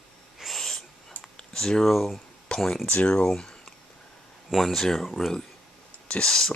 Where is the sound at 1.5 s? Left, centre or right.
Centre.